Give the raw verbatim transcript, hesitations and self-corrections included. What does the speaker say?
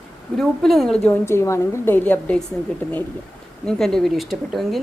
ഗ്രൂപ്പിൽ നിങ്ങൾ ജോയിൻ ചെയ്യുവാണെങ്കിൽ ഡെയിലി അപ്ഡേറ്റ്സ് നിങ്ങൾക്ക് കിട്ടുന്നതായിരിക്കും. നിങ്ങൾക്ക് എന്റെ വീഡിയോ ഇഷ്ടപ്പെട്ടുവെങ്കിൽ.